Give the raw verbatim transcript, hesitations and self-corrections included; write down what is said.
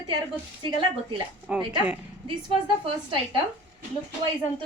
ಯಾರು ಗೊತ್ತ ಸಿಗಲ್ಲ, ಗೊತ್ತಿಲ್ಲ, ಆಯ್ತಾ? This was the first item. Look wise ಅಂತೂ.